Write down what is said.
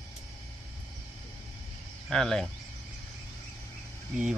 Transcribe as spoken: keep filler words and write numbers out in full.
ห้าแรง E.